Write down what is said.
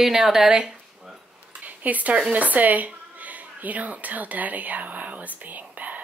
Now, Daddy. What? He's starting to say, you don't tell Daddy how I was being bad.